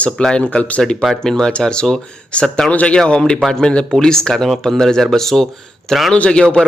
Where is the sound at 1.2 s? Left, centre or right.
Centre.